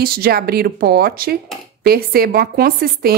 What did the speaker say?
De abrir o pote, percebam a consistência.